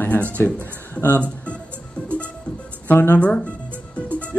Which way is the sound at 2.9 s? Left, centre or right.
Left.